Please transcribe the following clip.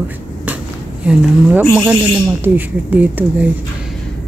Yan, maganda na mga t-shirt dito, guys.